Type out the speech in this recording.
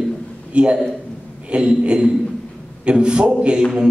Y el enfoque de un